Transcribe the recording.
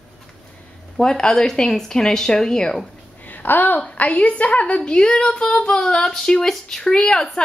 What other things can I show you? Oh, I used to have a beautiful voluptuous tree outside.